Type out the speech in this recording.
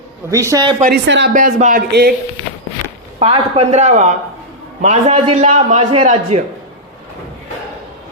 विषय परिसर अभ्यास भाग 1, पाठ 15वा, माझा जिल्हा माझे राज्य.